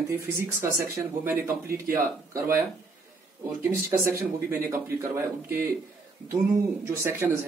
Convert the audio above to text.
थे। फिजिक्स का सेक्शन वो मैंने कंप्लीट किया, करवाया, और केमिस्ट्री का सेक्शन वो भी मैंने कंप्लीट करवाया। उनके दोनों जो सेक्शंस।